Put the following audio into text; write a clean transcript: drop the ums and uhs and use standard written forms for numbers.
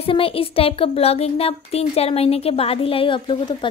ऐसे मैं इस टाइप का ब्लॉगिंग ना 3-4 महीने के बाद ही लाई हूँ, आप लोगों को तो।